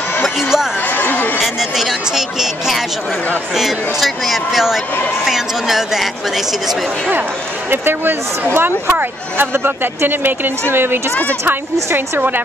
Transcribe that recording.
What you love, and that they don't take it casually. And certainly I feel like fans will know that when they see this movie. Yeah. If there was one part of the book that didn't make it into the movie just because of time constraints or whatever,